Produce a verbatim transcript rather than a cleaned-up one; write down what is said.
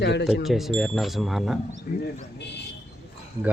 గిత్త వచ్చేసి వీర నరసింహన్న.